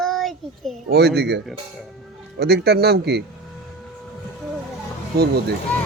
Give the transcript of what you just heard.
ওইদিকে। ওই দিকে। ওদিকটার নাম কি? পূর্ব দিক।